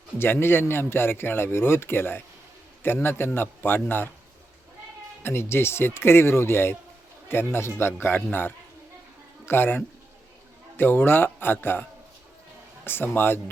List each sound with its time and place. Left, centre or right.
0.2 s a man's voice: left
5.2 s a man's voice: left